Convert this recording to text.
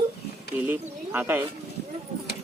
दिलीप, हा काय?